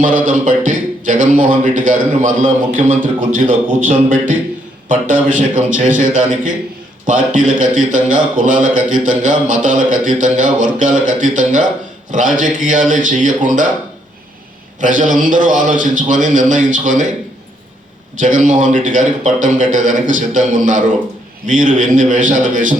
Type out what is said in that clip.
బ్రహ్మరథం పట్టి జగన్మోహన్ రెడ్డి గారిని మరలా ముఖ్యమంత్రి కుర్చీలో కూర్చొని పెట్టి పట్టాభిషేకం చేసేదానికి పార్టీలకు అతీతంగా, కులాలకు అతీతంగా, మతాలకు అతీతంగా, వర్గాలకు అతీతంగా రాజకీయాలే చెయ్యకుండా ప్రజలందరూ ఆలోచించుకొని నిర్ణయించుకొని జగన్మోహన్ రెడ్డి గారికి పట్టం కట్టేదానికి సిద్ధంగా ఉన్నారు. మీరు ఎన్ని వేషాలు వేసినా.